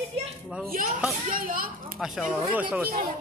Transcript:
Allahu. Masya Allah, bagus, bagus.